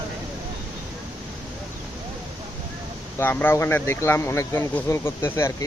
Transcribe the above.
তো আমরা ওখানে দেখলাম অনেকজন গোসল করতেছে আর কি।